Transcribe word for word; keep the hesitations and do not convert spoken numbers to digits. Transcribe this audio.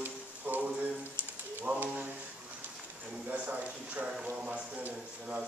Clothing, loans, and that's how I keep track of all my spendings. And I